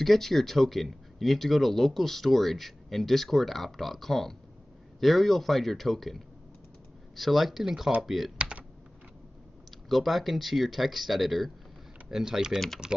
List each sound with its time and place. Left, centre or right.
0.0 s speech: centre
8.4 s typing: right
9.8 s speech: centre
12.5 s speech: centre